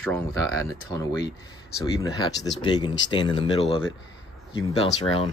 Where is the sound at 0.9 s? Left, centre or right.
Centre.